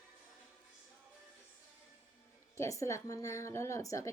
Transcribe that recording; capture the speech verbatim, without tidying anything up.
แกะสลักมะนาวแล้วเราจะไป